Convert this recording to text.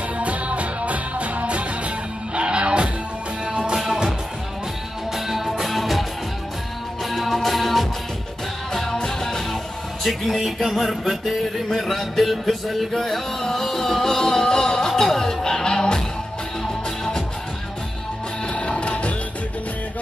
चिकनी कमर पे तेरी मेरा दिल फिसल गया।